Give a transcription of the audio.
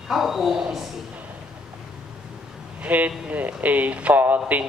How old is he? He is 14.